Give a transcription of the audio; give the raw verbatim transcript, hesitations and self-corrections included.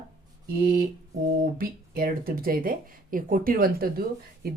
A O B ಎರಡು ತ್ರಿಭುಜ ಇದೆ. ಈಗ ಕೊಟ್ಟಿರುವಂಥದ್ದು ಇದು.